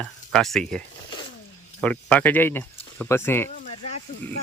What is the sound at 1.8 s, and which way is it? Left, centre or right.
Speech, centre.